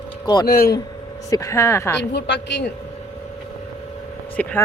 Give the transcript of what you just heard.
กด หนึ่ง 15 ค่ะ Input parking 15